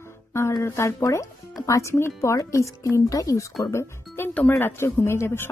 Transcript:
আর তারপরে 5 মিনিট পর এই ক্রিমটা ইউজ করবে। দেন তোমরা রাত্রে ঘুমিয়ে যাবে।